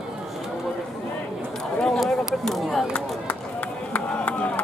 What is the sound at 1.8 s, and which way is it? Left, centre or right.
Speech, centre.